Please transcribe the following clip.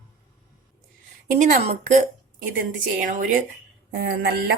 ഇനി നമുക്ക് ഇതെന്ത് ചെയ്യണം, ഒരു നല്ല